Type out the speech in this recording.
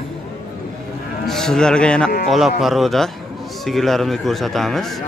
Sizlarga yana ola paroda sigirlarimizni ko'rsatamiz.